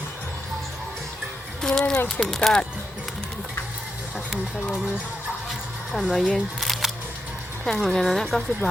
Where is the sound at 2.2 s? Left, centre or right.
Centre.